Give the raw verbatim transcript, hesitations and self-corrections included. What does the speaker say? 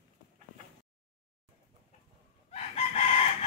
(no speech)